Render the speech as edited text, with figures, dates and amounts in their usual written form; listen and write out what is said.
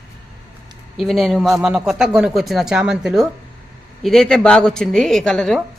ఇవి నేను మన కొత్తగా కొనుక్కొచ్చిన చామంతులు. ఇదైతే బాగా వచ్చింది ఈ కలరు.